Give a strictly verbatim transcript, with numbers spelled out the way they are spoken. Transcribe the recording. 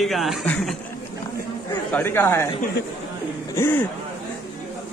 साड़ी कहाँ है?